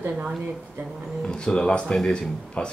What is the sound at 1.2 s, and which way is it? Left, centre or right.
Speech, centre.